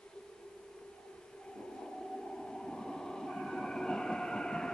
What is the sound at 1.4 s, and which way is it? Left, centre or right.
Train, centre.